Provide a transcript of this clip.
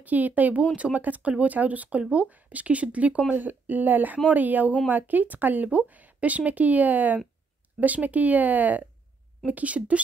كيطيبوا نتوما كتقلبوا تعاودوا تقلبوا باش كيشد لكم الحموريه وهما كيتقلبوا، باش ما كيشدوش.